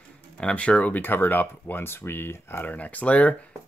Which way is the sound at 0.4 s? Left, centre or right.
Centre.